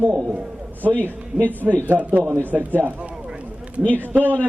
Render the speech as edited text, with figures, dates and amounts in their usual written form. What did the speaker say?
В своїх міцних гартованих серцях. Ніхто не